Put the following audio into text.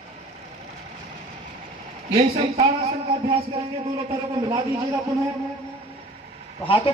यही सब ताड़ासन का अभ्यास करेंगे। दोनों पैरों को मिला दीजिएगा पुनः। तो हाथों।